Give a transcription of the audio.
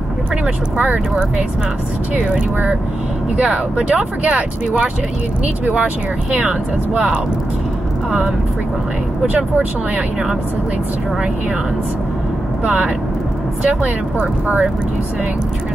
You're pretty much required to wear face masks too anywhere you go. But don't forget to be washing, you need to be washing your hands as well, frequently, which unfortunately, you know, obviously leads to dry hands. But it's definitely an important part of reducing